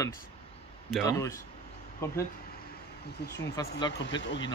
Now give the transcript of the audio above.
Ja. Dadurch. Komplett, ich hätte schon fast gesagt, komplett original.